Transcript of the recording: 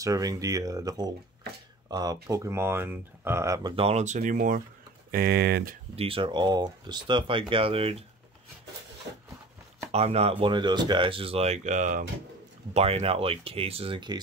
Serving the whole Pokemon at McDonald's anymore. And these are all the stuff I gathered. I'm not one of those guys who's like buying out like cases and cases.